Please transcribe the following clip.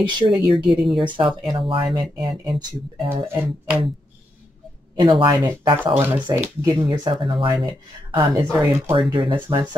Make sure that you're getting yourself in alignment and in alignment. That's all I'm going to say. Getting yourself in alignment is very important during this month.